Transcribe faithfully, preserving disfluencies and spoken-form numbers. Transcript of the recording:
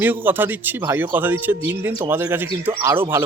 আমিও কথা দিচ্ছি, ভাইও কথা দিচ্ছে, দিন দিন তোমাদের কাছে কিন্তু আরও ভালো।